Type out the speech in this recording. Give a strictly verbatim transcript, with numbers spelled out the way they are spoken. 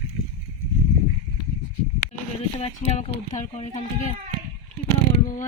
আমি বেরোতে পারছি না, আমাকে উদ্ধার কর এখান থেকে। কী করে করবো?